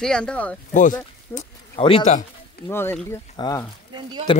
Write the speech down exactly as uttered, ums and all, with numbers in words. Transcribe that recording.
Sí, andaba. ¿Vos? ¿Ahorita? No, vendió. Ah. Vendió.